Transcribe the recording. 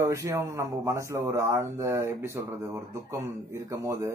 விஷயம் நம்ம மனசுல ஒரு ஆழ்ந்த, எப்படி சொல்றது, ஒரு துக்கம் இருக்கும் போது.